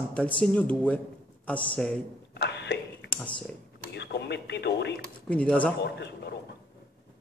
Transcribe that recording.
Il segno 2 a 6. A 6. A 6. Gli scommettitori quindi da forte sulla Roma.